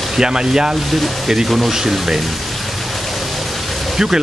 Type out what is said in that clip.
Chi ama gli alberi e riconosce il vento. Più che